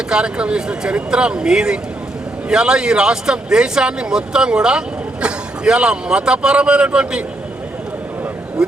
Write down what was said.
కార్యక్రమం చేసిన చరిత్ర మీది. ఇలా ఈ రాష్ట్రం దేశాన్ని మొత్తం కూడా ఇలా మతపరమైనటువంటి